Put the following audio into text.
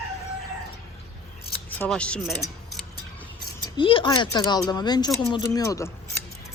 Savaşçım benim. İyi hayatta kaldı ama benim çok umudum yoktu.